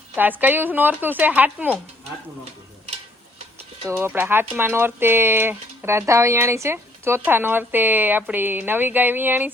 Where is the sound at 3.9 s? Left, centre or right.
Centre.